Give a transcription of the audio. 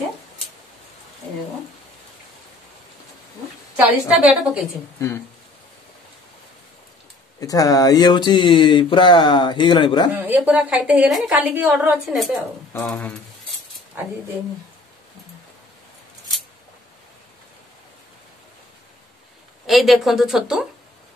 40ଟା bed ପକେଇଛି। ଆଚ୍ଛା, ଇଏ ହଉଛି ପୁରା ହେଇଗଲାଣି ପୁରା? ଇଏ ପୁରା ଖାଇତେ ହେଇଗଲାଣି। କାଲିକି ଅର୍ଡର ଅଛି, ନେବେ ଆଉ। ଆଜି ଦେଇନି। ଏଇ ଦେଖନ୍ତୁ ଛତୁ।